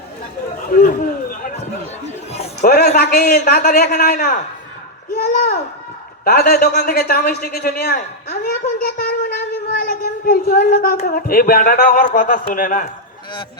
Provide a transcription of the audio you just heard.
ওরে শাকিল, তাড়াতাড়ি এখানে আয় না। কি হলো? তাড়াতাড়ি দোকান থেকে চা মিষ্টি কিছু নিয়ে আয়। আমি এখন যেতে পারবো না, আমি মোবাইলে গেম খেলছি, অন্য কাউকে পাঠাও। এই বেটাটা আমার কথা শুনে না।